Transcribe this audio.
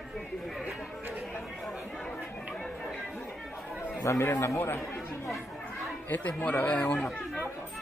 Va, miren la mora. Esta es mora, vean una.